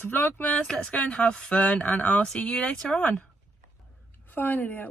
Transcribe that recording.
Vlogmas, let's go and have fun, and I'll see you later on. Finally at